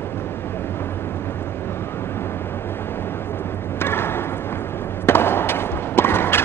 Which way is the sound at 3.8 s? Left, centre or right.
Left.